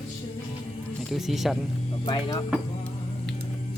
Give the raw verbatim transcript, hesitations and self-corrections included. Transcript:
ให้ดูสีสัน ต่อไปเนาะ